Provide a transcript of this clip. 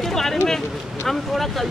के बारे में हम थोड़ा।